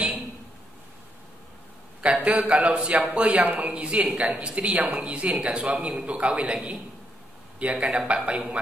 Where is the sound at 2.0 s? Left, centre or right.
Right.